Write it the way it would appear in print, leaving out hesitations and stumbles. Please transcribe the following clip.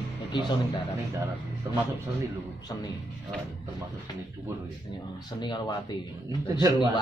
Iki iso ning darat. Ning darat. Termasuk seni lho. Seni. Oh, termasuk seni dhuwur ya. Ya, seni karo wati. Seni.